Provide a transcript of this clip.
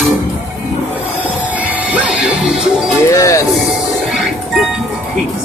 Yes.